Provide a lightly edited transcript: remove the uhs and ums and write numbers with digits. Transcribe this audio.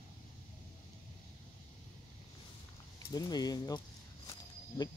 Đứng đi Út. Đứng.